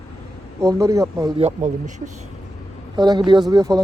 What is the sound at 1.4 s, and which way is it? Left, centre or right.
Speech, right.